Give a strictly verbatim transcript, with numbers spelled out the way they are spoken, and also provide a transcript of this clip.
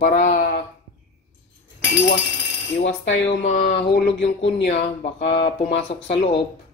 Para iwas, iwas tayo mahulog yung kunya, baka pumasok sa loob.